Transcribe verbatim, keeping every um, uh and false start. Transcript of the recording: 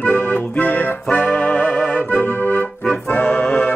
Wir fahren, wir fahren.